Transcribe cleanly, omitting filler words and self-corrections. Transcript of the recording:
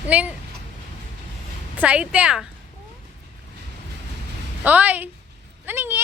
ನಿನ್ ಸೈತ್ಯ ಓಯ್, ನನಗೆ.